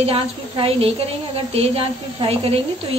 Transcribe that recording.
तेज आंच पे फ्राई नहीं करेंगे, अगर तेज आंच पे फ्राई करेंगे तो।